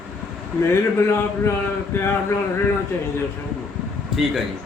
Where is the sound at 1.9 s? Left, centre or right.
Left.